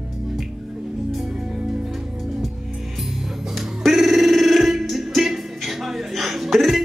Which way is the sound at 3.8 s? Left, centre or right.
Centre.